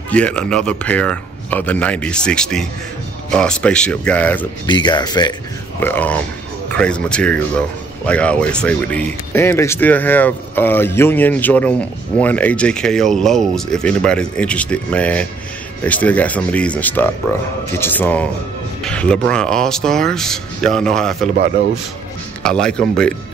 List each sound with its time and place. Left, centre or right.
0.1 s speech: centre
4.6 s speech: centre
5.8 s speech: centre
22.4 s speech: centre